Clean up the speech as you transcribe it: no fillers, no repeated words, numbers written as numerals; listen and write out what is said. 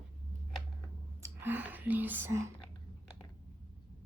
Ah, neyse.